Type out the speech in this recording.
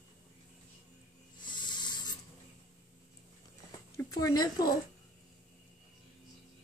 Your poor nipple.